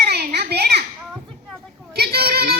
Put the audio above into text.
ರಾಯಣ್ಣ, ಬೇಡ. ಕಿತ್ತೂರು.